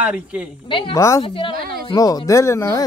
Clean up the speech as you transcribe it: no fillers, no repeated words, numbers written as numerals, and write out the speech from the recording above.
¿Y qué? Venga, ¿Vas? No, dele una vez.